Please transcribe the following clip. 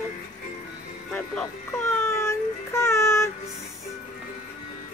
My popcorn cards.